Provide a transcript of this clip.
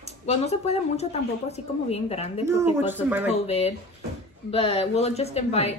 Well, no se puede mucho tampoco así como bien grande porque No, we'll just of invite, like- COVID. But we'll just invite.